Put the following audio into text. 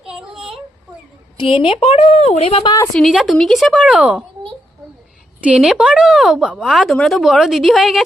টেনে পড়ো। ওরে বাবা, শ্রীনিজা তুমি কিসে পড়ো? টেনে পড়ো। বাবা, তোমরা তো বড় দিদি হয়ে গেছো।